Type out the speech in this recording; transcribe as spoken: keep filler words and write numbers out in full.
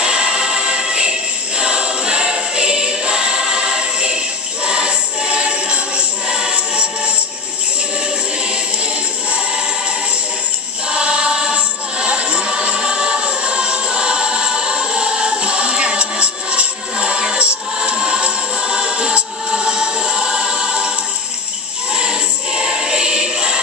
Oh my god, I just shriveled my hair is stuck to my boots.